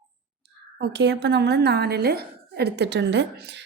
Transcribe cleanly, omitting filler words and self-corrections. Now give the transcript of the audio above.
Okay, അപ്പോൾ നമ്മൾ 4 എടുത്തിട്ടുണ്ട്.